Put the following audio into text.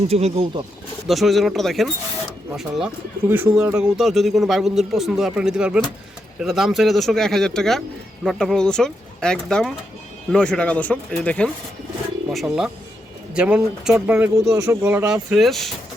চোখের কবুতর। দর্শক, এই যে নটটা দেখেন, মাশাআল্লাহ খুবই সুন্দর একটা কবুতর। যদি কোনো ভাই বন্ধুর পছন্দ হয় আপনারা নিতে পারবেন। এটা দাম চাইলে দর্শক 1000 টাকা, নটটা পড়বে দর্শক একদম 900 টাকা। দর্শক এই যে দেখেন মাশাআল্লাহ, যেমন চট বানের কবুতর দর্শক, গলাটা ফ্রেশ।